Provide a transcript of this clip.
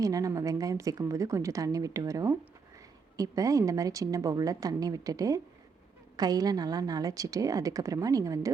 ஏன்னா நம்ம வெங்காயம் சேர்க்கும்போது கொஞ்சம் தண்ணி விட்டு வரும். இப்போ இந்த மாதிரி சின்ன பவுலில் தண்ணி விட்டுட்டு கையில் நல்லா நனைச்சிட்டு அதுக்கப்புறமா நீங்கள் வந்து